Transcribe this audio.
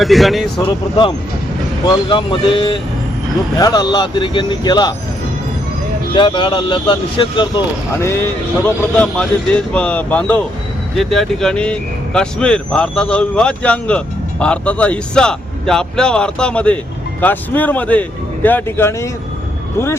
या ठिकाणी सर्वप्रथम पहलगाममध्ये जो भ्याड हल्ला अतिरेक्यांनी केला, त्या भ्याड हल्ल्याचा निषेध करतो आणि सर्वप्रथम माझे देश बांधव जे त्या ठिकाणी काश्मीर भारताचा अविभाज्य अंग, भारताचा हिस्सा, त्या आपल्या भारतामध्ये काश्मीरमध्ये त्या ठिकाणी टुरिस्ट.